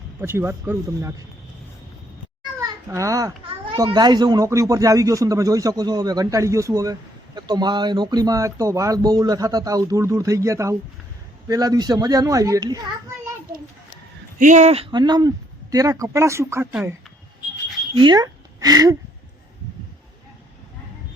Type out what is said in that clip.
પછી વાત કરું તમને આખી. હા, તો ગાઈઝ, હું નોકરી ઉપરથી આવી ગયો છું ને તમે જોઈ શકો છો. હવે કંટાળી ગયો છું. હવે એક તો નોકરીમાં એક તો વાળ બહુ ઓલા થતા હતા, આવું ધૂળ ધૂળ થઈ ગયા હતા. આવું પેલા દિવસે મજા ન આવી એટલી. એ અનમ, તેરા કપડા સુખાતા હે ये.